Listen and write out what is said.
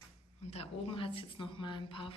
Und da oben hat es jetzt noch mal ein paar